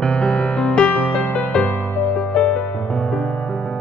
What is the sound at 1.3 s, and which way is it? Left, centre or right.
Music, left.